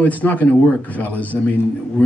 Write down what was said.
It's not going to work, fellas. I mean, we're